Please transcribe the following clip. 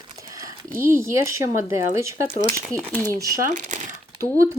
І є ще моделечка трошки інша. Тут